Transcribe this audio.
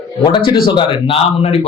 உடைச்சிட்டு சொல்றாரு, நான் முன்னாடி.